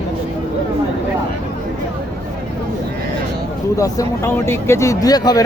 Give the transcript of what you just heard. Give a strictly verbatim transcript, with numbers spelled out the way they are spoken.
দুধ আছে মোটামুটি কেজি দুয়েক হবে।